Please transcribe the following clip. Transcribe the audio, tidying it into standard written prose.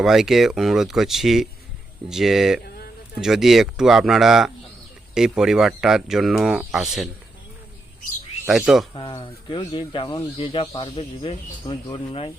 সবাইকে অনুরোধ করছি যে যদি একটু আপনারা এই পরিবারটার জন্য আসেন, তাই তো? হ্যাঁ, কেউ যে যেমন যে যা পারবে দিবে, কোনো জোর নাই।